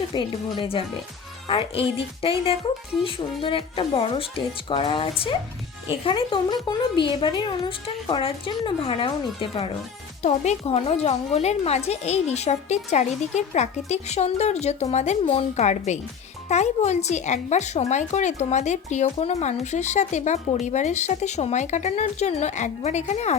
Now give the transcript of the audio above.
পেট ভরে যাবে। আর এই দিকটাই দেখো কি সুন্দর একটা বড় স্টেজ করা আছে। এখানে তোমরা কোনো বিয়েবাড়ির অনুষ্ঠান করার জন্য ভাড়াও নিতে পারো। তবে ঘন জঙ্গলের মাঝে এই রিসর্টটির চারিদিকের প্রাকৃতিক সৌন্দর্য তোমাদের মন কাড়বেই। তাই বলছি, একবার সময় করে তোমাদের প্রিয় কোনো মানুষের সাথে বা পরিবারের সাথে সময় কাটানোর জন্য একবার এখানে।